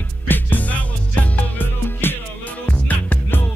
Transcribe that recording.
Bitches. I was just a little kid, a little snot nose.